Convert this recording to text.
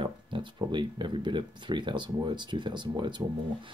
That's probably every bit of 3,000 words, 2,000 words or more.